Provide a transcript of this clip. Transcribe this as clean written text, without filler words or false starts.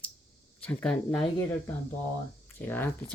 잠깐 날개를 또 한번 제가.